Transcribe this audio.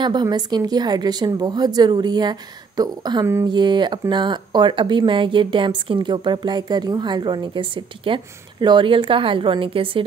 अब हमें स्किन की हाइड्रेशन बहुत ज़रूरी है, तो हम ये अपना, और अभी मैं ये डैम्प स्किन के ऊपर अप्लाई कर रही हूँ हाइलुरोनिक एसिड, ठीक है, लॉरियल का हाइलुरोनिक एसिड।